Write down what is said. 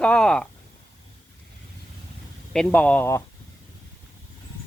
ก็ เป็นบ่อ